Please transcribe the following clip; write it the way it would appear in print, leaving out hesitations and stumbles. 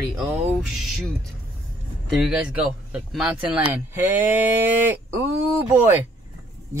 Oh shoot. There you guys go. Look, mountain lion. Hey, ooh boy.